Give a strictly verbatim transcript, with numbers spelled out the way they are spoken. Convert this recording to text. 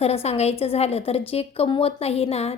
खरं सांगायचं झालं तर जे कमवत नाही ना.